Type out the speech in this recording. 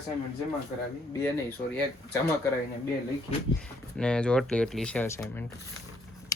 Assignment જમા કરાવી, બે નહીં, સોરી, એક જમા કરાવીને બે લખી ને જો આટલી એટલી છે અસાઇનમેન્ટ.